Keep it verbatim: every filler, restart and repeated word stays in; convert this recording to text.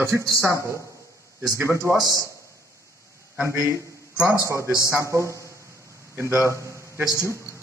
The fifth sample is given to us, and we transfer this sample in the test tube.